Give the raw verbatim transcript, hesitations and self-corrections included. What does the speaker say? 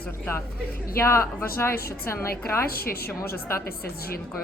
Результат. Я вважаю, що це найкраще, що може статися з жінкою.